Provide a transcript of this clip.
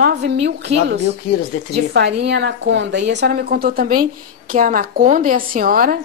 9 mil quilos. 9 mil quilos de trigo. De farinha Anaconda. E a senhora me contou também que a Anaconda e a senhora.